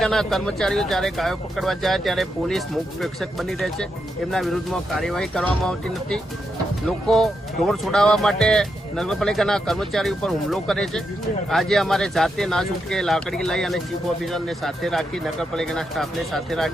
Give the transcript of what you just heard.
કર્મચારીઓ જ્યારે ગાયો પકડવા જાય ત્યારે પોલીસ મૂક પ્રેક્ષક બની રહે છે. એમના વિરુદ્ધમાં કાર્યવાહી કરવામાં આવતી નથી. લોકો ઢોર છોડાવવા માટે નગરપાલિકાના કર્મચારી ઉપર હુમલો કરે છે. આજે અમારે જાતે ના છૂટકે લાકડી લઈ અને ચીફ ઓફિસરને સાથે રાખી, નગરપાલિકાના સ્ટાફને સાથે રાખી.